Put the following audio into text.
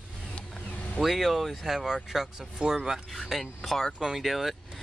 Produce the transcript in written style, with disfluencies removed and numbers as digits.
We always have our trucks in park when we do it.